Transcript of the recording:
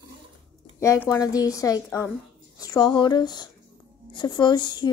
Like one of these like straw holders. So first you